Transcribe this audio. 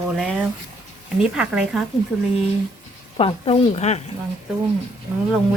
แล้ว อันนี้ผักอะไรคะคุณสุรี กวางตุ้งค่ะ วางตุ้งลง